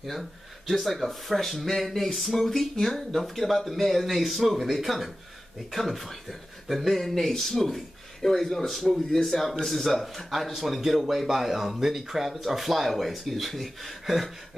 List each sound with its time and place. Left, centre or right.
0.0 s speech: centre
3.1 s speech: centre